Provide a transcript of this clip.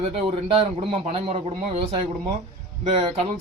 கிட்டத்தட்ட ஒரு 2000 குடும்பம், பனைமர குடும்பம், விவசாய குடும்பம் இந்த கடல்.